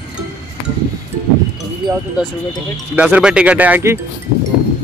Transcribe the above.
कभी भी आओ तो 10 रुपये टिकट। 10 रुपये टिकट है यहाँ की।